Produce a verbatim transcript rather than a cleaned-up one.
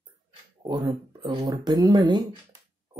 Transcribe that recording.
ஒரு ஒரு பெண்மணி.